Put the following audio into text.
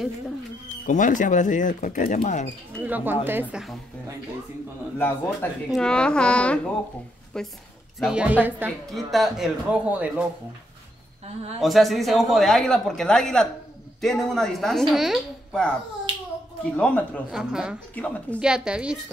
Como él siempre hace cualquier llamada. Lo contesta. La gota que quita el rojo del ojo. Pues sí, la gota que quita el rojo del ojo. Ajá. O sea, si dice ojo de águila, porque el águila tiene una distancia para kilómetros, kilómetros. Ya te ha visto.